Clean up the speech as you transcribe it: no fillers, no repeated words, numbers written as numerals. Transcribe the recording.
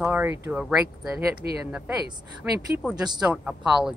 Sorry to a rake that hit me in the face. I mean, people just don't apologize.